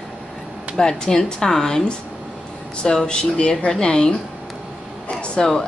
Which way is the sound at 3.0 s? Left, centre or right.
Left.